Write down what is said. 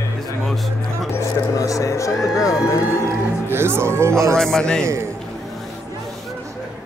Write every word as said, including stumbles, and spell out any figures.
It's the most stepping on sand. Show the ground, man. Yeah, it's a whole lot of I'm gonna write my name.